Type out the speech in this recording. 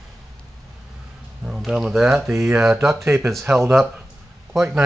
We're all done with that. The duct tape is held up quite